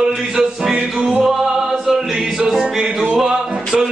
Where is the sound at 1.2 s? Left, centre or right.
Centre.